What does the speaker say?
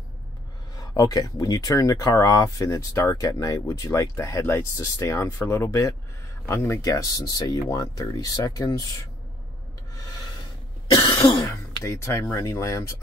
Okay, when you turn the car off and it's dark at night, would you like the headlights to stay on for a little bit? I'm going to guess and say you want 30 seconds. Daytime running lamps.